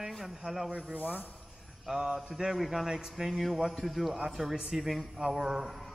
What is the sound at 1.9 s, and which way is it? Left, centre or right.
A man's voice, centre.